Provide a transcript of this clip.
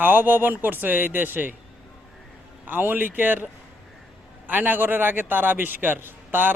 হাওয়া ভবন করছে এই দেশে। আওয়ামী লীগের আয়নাঘরের আগে তার আবিষ্কার, তার।